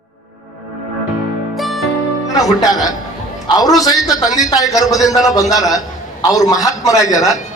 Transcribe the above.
ಹುಟ್ಟಾರ. ಅವರು ಸಹಿತ ತಂದೆ ತಾಯಿ ಗರ್ಭದಿಂದನ ಬಂದಾರ, ಅವ್ರು ಮಹಾತ್ಮರಾಗ್ಯಾರ.